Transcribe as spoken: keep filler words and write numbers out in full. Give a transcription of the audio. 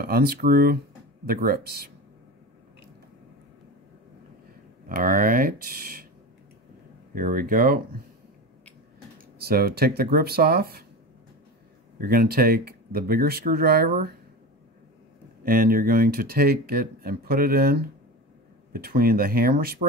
Unscrew the grips. All right, here we go. So take the grips off. You're gonna take the bigger screwdriver and you're going to take it and put it in between the hammer spring.